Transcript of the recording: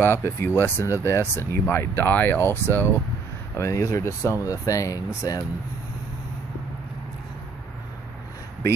up if you listen to this, and you might die also. I mean, these are just some of the things, and be